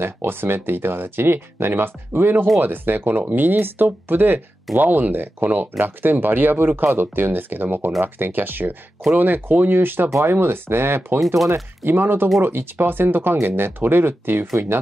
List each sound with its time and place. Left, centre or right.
0.0 s speech: right
11.1 s speech: centre
11.8 s speech: right